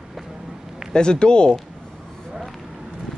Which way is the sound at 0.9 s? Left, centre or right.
Left.